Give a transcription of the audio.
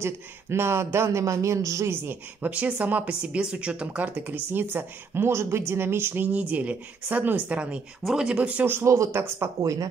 На данный момент жизни. Вообще сама по себе, с учетом карты Колесница, может быть динамичной недели. С одной стороны, вроде бы все шло вот так спокойно.